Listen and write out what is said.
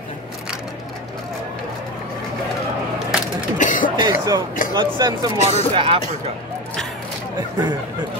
Okay, so let's send some water to Africa.